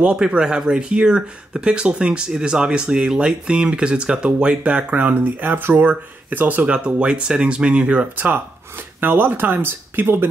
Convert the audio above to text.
Wallpaper I have right here, the Pixel thinks it is obviously a light theme because it's got the white background in the app drawer. It's also got the white settings menu here up top. Now, a lot of times people have been